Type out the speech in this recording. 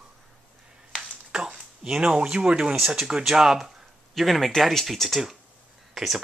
Go. You know, you were doing such a good job. You're going to make Daddy's pizza too. Okay, so.